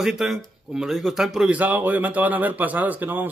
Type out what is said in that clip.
Como les digo, está improvisado. Obviamente van a haber pasadas que no vamos.